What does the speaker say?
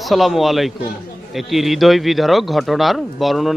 আসসালামু আলাইকুম। একটি হৃদয় বিদারক ঘটনার বর্ণনা।